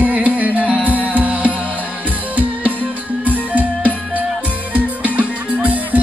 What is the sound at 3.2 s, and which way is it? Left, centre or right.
Music, right.